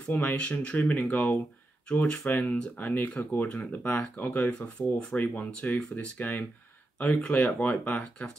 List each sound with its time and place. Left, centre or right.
0.0 s speech: left